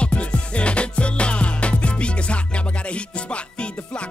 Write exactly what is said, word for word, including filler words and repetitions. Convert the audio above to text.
Darkness and into light. This beat is hot, now I gotta heat the spot, feed the flock.